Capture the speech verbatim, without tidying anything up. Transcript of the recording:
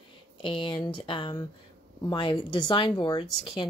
And um, my design boards can